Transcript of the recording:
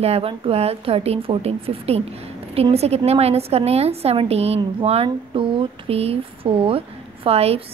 11 12 13 14 15। 15 में से कितने माइनस करने हैं? 17। 1 2 3 4 5।